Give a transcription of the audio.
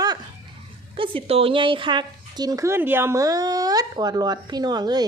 ะ ก็สิโตใหญ่คัก กินคืนเดียวเมิดออดหลอดพี่น้องเอ้ย